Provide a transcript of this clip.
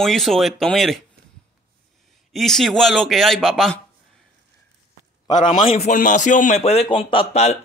Hizo esto, mire. Es igual lo que hay, papá. Para más información me puede contactar.